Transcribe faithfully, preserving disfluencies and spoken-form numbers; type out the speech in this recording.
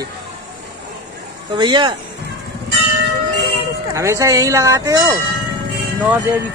तो भैया हमेशा यही लगाते हो? नौ देवी।